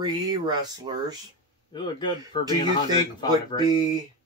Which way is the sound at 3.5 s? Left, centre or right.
Centre.